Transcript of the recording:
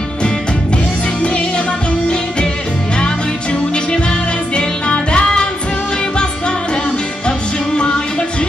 10 дней, а потом неделю я мычу нечленораздельно, танцую по складам, поджимаю большие.